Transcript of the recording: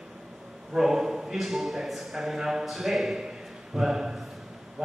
wrote this book that's coming out today. But